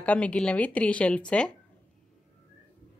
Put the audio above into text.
మిగిలినవి 3 షెల్ఫ్సే.